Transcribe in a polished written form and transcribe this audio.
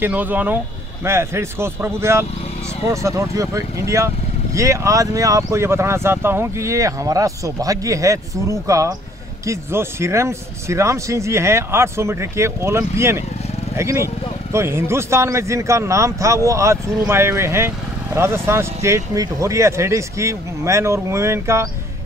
के नौजवानों, मैं athletics coach Prabhudayal, sports authority of India. ये आज मैं आपको ये बताना चाहता हूँ कि ये हमारा सौभाग्य है चूरू का कि जो श्रीराम सिंह जी हैं 800 मीटर के ओलंपियन है कि नहीं, तो हिंदुस्तान में जिनका नाम था वो आज चूरू में आए हुए हैं। राजस्थान स्टेट मीट हो रही है एथलेटिक्स की, मैन और वुमेन का।